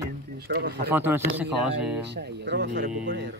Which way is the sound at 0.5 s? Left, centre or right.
Right.